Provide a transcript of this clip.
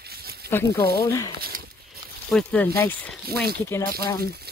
Fucking cold with the nice wind kicking up around.